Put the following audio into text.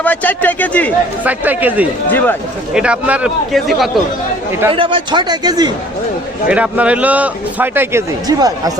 ভাই 4টা KG. 4টাই KG. জি ভাই। এটা আপনার কেজি কত? এটা এটা ভাই 6টা কেজি। এটা আপনার হলো 6টাই কেজি। জি ভাই। আচ্ছা।